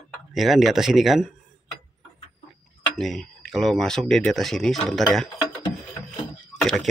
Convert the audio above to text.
Ya kan, di atas ini kan. Nih, kalau masuk dia di atas ini sebentar ya. Kira-kira.